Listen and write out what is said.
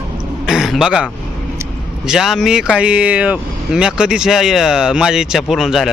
बघा, ज्या मी काही म्या कधीच ह्या माझ्या इच्छा पूर्ण झाल्या.